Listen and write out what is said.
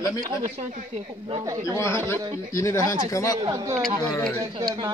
Let me. I was trying to take up one. You want a hand, you need a hand to come up? Good, good, good, good.